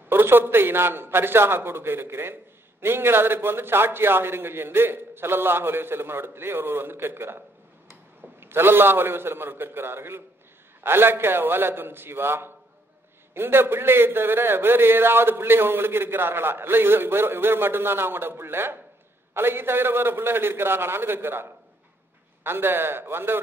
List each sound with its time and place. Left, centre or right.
0.1 s a man's voice: right